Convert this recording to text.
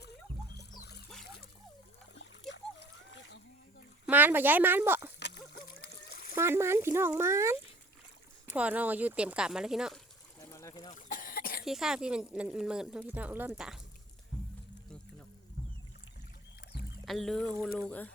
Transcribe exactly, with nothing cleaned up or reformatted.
มานบ่ย้ายมานบ่ มานมานพี่น้องมาน พอน้องอยู่เต็มกลับมาแล้วพี่น้อง ได้มาแล้วพี่น้อง พี่ข้างพี่มันมันมันเมินพี่น้องเริ่มตา นี่พี่น้อง อันลือฮูลูกอะ